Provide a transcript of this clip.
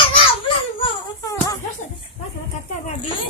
கத்தாத.